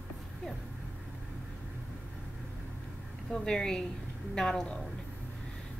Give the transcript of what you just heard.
Yeah. I feel very not alone.